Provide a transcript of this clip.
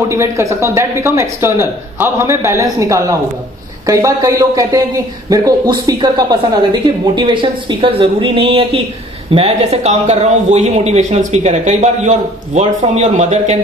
Motivate कर सकता हूं, that become external. अब हमें बैलेंस निकालना होगा। कई बार कई लोग कहते हैं कि मेरे को उस स्पीकर का पसंद आता है। देखिए, मोटिवेशन स्पीकर जरूरी नहीं है कि मैं जैसे काम कर रहा हूं वो ही मोटिवेशनल स्पीकर है। कई बार your word from your mother can